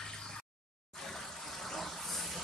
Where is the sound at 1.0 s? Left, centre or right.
Centre.